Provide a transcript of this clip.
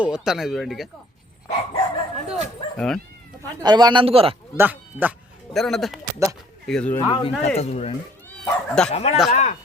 వస్తానే చూడండి ఇక. ఏమండి? అరే వాడిని అందుకోరా, దా దా దరణ దా దా. ఇక చూడండి దీని కథ చూడండి. దా దా.